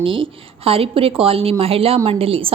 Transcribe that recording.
Haripuri colony మహిళా మండలి.